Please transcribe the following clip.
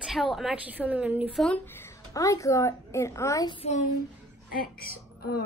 Tell I'm actually filming on a new phone. I got an iPhone XR.